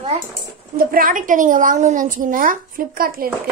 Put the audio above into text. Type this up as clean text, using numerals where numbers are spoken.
இந்த ப்ராடக்ட்டை நீங்கள் வாங்கணும்னு நினச்சிங்கன்னா ஃப்ளிப்கார்ட்டில் இருக்குது.